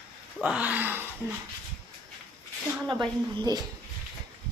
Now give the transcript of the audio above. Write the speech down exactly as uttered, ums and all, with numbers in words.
వా, చాలా భయం ఉంది.